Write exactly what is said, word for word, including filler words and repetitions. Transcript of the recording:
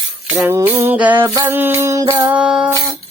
ರಂಗ ಬಂದ.